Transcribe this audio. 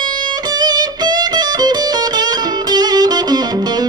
(no speech)